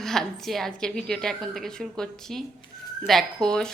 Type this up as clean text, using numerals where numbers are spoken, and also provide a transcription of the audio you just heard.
বাজছে। আজকের ভিডিওটা এখন থেকে শুরু করছি। দেখো।